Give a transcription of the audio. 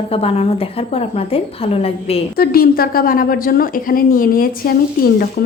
তরকা বানানো দেখার পর আপনাদের ভালো লাগবে। তো ডিম তরকা বানাবার জন্য এখানে নিয়ে নিয়েছি আমি 3 রকমের।